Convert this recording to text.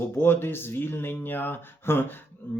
Свободи, звільнення.